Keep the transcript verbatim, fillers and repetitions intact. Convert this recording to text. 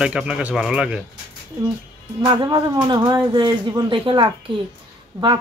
কি আপনার কাছে ভালো লাগে? মাঝে মাঝে মনে হয় যে জীবন দেখে লাভ কি, বাপ।